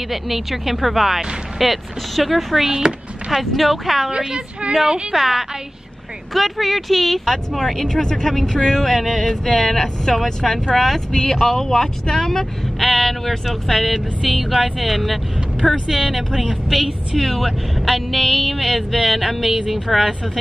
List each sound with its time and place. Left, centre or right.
0.1 s speech: centre
2.6 s speech: centre
3.5 s speech: centre
4.1 s a woman's voice: right
5.1 s a woman's voice: centre
6.3 s speech: centre
11.1 s speech: left; by 13.9 s centre
13.9 s speech: centre
16.1 s speech: centre